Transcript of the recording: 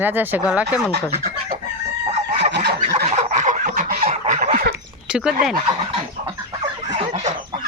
রাজা সে গলা কেমন করে ঠুকর দেয় না।